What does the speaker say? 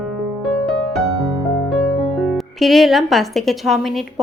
ফিরে এলাম 5 থেকে 6 মিনিট।